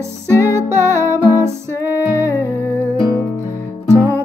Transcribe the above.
Sit by myself.